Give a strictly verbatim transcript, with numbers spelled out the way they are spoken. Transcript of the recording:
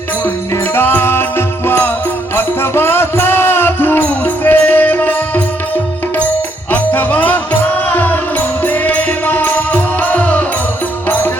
पुण्यदानत्वा अथवा साधू सेवा अथवा. देवा.